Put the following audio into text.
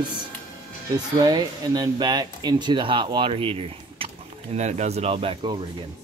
This way and then back into the hot water heater. And then it does it all back over again.